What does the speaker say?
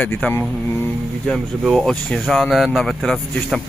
I tam widziałem, że było odśnieżane, nawet teraz gdzieś tam.